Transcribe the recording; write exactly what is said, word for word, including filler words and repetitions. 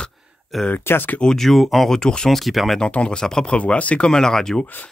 Euh, casque audio en retour son, ce qui permet d'entendre sa propre voix. C'est comme à la radio.